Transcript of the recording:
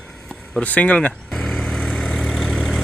ஒரு சிங்கிள்ங்க.